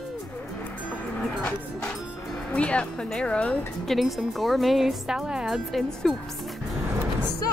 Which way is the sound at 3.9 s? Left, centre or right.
Centre.